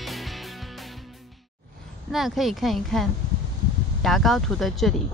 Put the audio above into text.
那可以看一看牙膏图的这里。